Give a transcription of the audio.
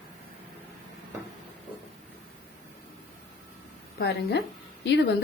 பாருங்க, இது வந்து